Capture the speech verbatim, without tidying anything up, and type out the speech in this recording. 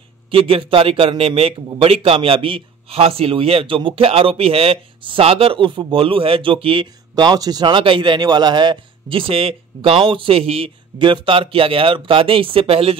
की गिरफ्तारी करने में एक बड़ी कामयाबी हासिल हुई है। जो मुख्य आरोपी है सागर उर्फ भोलू है, जो कि गांव छिछराना का ही रहने वाला है, जिसे गांव से ही गिरफ्तार किया गया है। और बता दें इससे पहले।